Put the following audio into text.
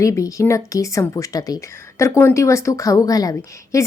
गरिबी ही नक्की संपुष्टात येईल. तर कोणती वस्तू खाऊ घालावी हे?